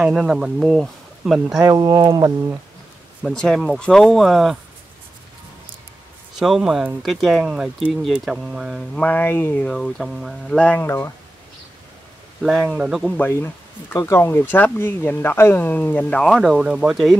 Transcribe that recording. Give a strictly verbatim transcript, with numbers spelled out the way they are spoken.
Nên là mình mua, mình theo mình mình xem một số số mà cái trang mà chuyên về trồng mai rồi trồng lan đồ, lan rồi nó cũng bị nữa, có con nghiệp sáp với nhành đỏ, nhành đỏ đồ rồi bọ chỉ.